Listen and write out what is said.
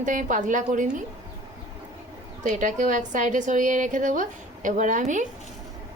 আমি পাতলা করিনি। তো এটাকেও এক সাইডে সরিয়ে রেখে দেবো। এবার আমি